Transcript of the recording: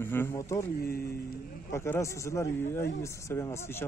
El motor y para cargar su celular y ahí mismo se habían asfixiado.